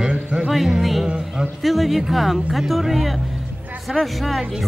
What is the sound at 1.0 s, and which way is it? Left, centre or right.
Speech, right.